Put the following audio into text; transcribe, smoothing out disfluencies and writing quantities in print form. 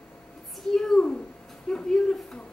It's you. You're beautiful.